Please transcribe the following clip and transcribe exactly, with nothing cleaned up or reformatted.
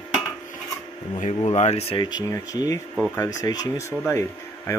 Vamos regular ele certinho aqui, colocar ele certinho e soldar ele. Aí.